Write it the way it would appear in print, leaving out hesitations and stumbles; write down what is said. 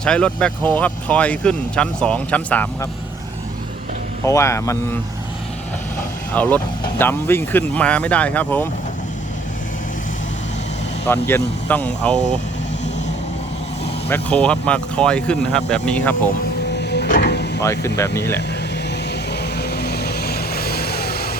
ใช้รถแบ็คโฮครับทอยขึ้นชั้น 2 ชั้น 3 ครับ เพราะว่ามัน เอารถดำวิ่งขึ้นมาไม่ได้ครับผม ตอนเย็นต้องเอา แบ็คโฮครับมาทอยขึ้นนะครับ แบบนี้ครับผม ทอยขึ้นแบบนี้แหละ